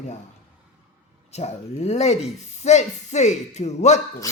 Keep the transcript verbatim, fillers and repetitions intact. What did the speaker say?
자, ready, set, three, two, one.